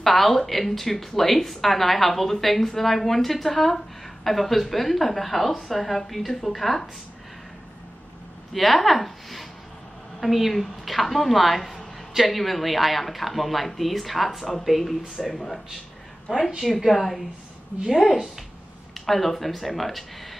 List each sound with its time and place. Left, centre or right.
0.0 s speech: centre
8.5 s speech: centre
16.3 s a woman's voice: centre
16.6 s speech: centre